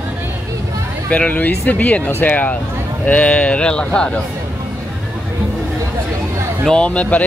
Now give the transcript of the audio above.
Pero lo hice bien, o sea, relajado. No me parece.